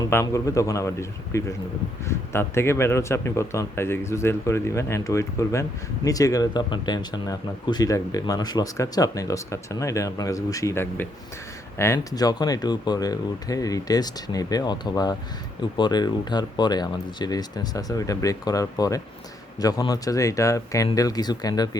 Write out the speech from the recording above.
Pump করবে তখন আবার প্রিপারেশন করবেন। তার থেকে বেটার হচ্ছে আপনি বর্তমান প্রাইসে কিছু সেল করে দিবেন অ্যান্ড ওয়েট করবেন। নিচে গেলে তো আপনার টেনশন নেই, আপনার খুশি লাগবে, মানুষ লস খাচ্ছে আপনি লস খাচ্ছেন না, এটা আপনার কাছে খুশিই লাগবে। অ্যান্ড যখন এটা উপরে উঠে রিটেস্ট নেবে অথবা উপরে উঠার পরে আমাদের যে রেজিস্ট্যান্স আছে ওইটা ব্রেক করার পরে যখন হচ্ছে যে এটা ক্যান্ডেল, কিছু ক্যান্ডেল।